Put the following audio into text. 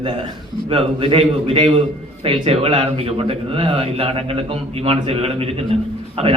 இந்த விரைவு ரயில் சேவைகள் ஆரம்பிக்கப்பட்டிருக்கின்றன. எல்லா இடங்களுக்கும் விமான சேவைகளும் இருக்கின்றன. அவை.